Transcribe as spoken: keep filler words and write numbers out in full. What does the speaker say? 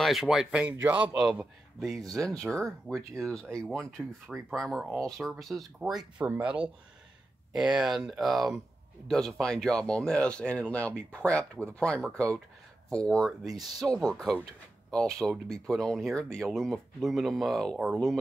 Nice white paint job of the Zinsser, which is a one two three primer, all services, great for metal, and um, does a fine job on this, and it'll now be prepped with a primer coat for the silver coat also to be put on here, the aluminum uh, or aluminum.